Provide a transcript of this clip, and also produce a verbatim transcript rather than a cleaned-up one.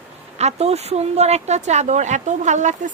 এত সুন্দর একটা চাদর, এত ভাল লাগতেছে।